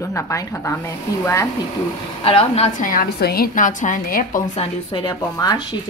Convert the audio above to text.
လိုနှစ်ပိုင်းထွက်သွားမယ် B1 B2။ အဲ့တော့နောက်ခြမ်းရပြီဆိုရင်နောက်ခြမ်းနဲ့ပုံစံတူဆွဲတဲ့ပုံမှာရှိ